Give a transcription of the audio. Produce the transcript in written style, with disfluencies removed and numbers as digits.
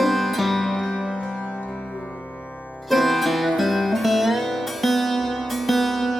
(no speech)